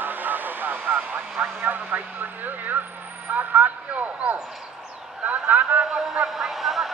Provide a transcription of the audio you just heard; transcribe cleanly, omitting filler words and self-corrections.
さあ、間に合うのか、1分8秒75。